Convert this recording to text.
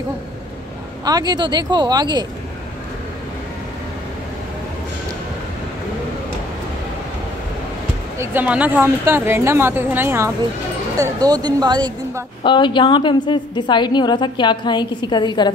देखो आगे तो देखो आगे। एक ज़माना था हम इतना रैंडम आते थे ना यहाँ पे, 2 दिन बाद एक दिन बाद। यहाँ पे हमसे डिसाइड नहीं हो रहा था क्या खाएं, किसी का दिल कर रहा था।